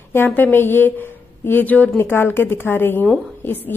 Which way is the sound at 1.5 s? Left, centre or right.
Left.